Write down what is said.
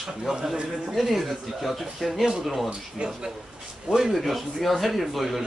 Ya bu nereye gittik ya? Türkiye niye bu duruma düştü ya? Oy veriyorsun, dünyanın her yerinde oy veriyorsun.